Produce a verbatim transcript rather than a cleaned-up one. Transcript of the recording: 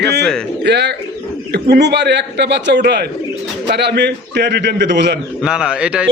আছে। এক- কোনোবার একটা বাচ্চা উঠায়, তাহলে আমি রিটার্ন দিয়ে দেবো, জান। না না, এটা।